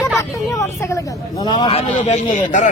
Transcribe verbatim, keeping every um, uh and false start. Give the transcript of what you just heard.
ব্যাগটা নিয়ে মোটরসাইকেলে গেল। না না, আমার সামনে ব্যাগ নিয়ে।